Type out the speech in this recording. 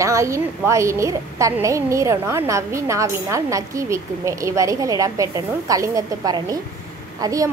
நாயின் வாயினீர் தன்னை நீரொணா நவ்வி நாவினால் நக்கி விக்குமே. இவ்வரிகள் இடம்பெற்ற நூல் கலிங்கத்துப்பரணி. அதியமான்.